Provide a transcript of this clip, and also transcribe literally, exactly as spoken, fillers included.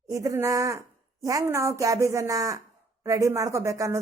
ಇದ್ರನ್ನ ಹೆಂಗೆ ನಾವು ಕ್ಯಾಬೇಜನ್ನು ರೆಡಿ ಮಾಡ್ಕೋಬೇಕು ಅನ್ನೋದು.